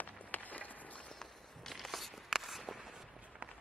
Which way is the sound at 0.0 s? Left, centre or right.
Left.